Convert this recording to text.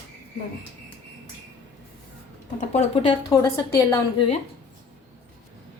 बघा, आता पोळपाटावर थोडंसं तेल लावून घेऊया.